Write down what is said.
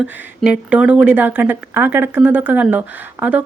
നെട്ടോട് കൂടി ഇതാക്കണ്ട. ആ കിടക്കുന്നതൊക്കെ കണ്ടോ, അതൊക്കെ.